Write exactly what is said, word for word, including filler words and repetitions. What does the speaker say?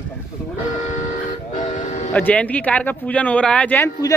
और जयंत की कार का पूजन हो रहा है। जयंत पूजन।